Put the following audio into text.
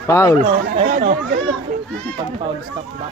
Foul. Pag foul, stop back.